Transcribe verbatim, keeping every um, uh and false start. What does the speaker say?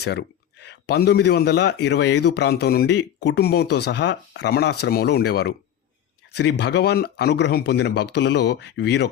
పంతొమ్మిది వందల ఇరవై ఐదు ప్రాంతం నుండి కుటుంబంతో సహా రమణాశ్రమంలో ఉండేవారు. శ్రీ భగవాన్ అనుగ్రహం పొందిన భక్తులలో వీరొ.